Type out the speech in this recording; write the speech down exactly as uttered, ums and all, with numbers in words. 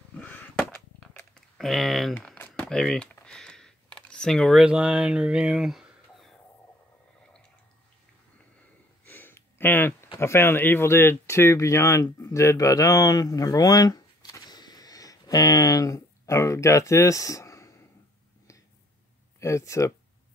And maybe single red line review. And I found the Evil Dead two Beyond Dead by Dawn, number one. And I've got this. It's a